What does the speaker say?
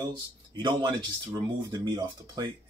You don't want to just remove the meat off the plate.